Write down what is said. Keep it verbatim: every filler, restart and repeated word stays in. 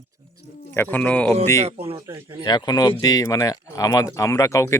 এখনও অবধি এখনও অবধি মানে আমাদ আমরা কাউকে।